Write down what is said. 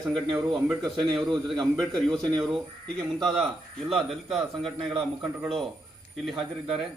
ಸಂಘಟನೆಯವರು, ಅಂಬೇಡ್ಕರ್ ಸೇನೆಯವರು, ಜೊತೆಗೆ ಅಂಬೇಡ್ಕರ್ ಯುವ ಸೇನೆಯವರು, ಹೀಗೆ ಮುಂತಾದ ಎಲ್ಲ ದಲಿತ ಸಂಘಟನೆಗಳ ಮುಖಂಡರುಗಳು ಇಲ್ಲಿ ಹಾಜರಿದ್ದಾರೆ.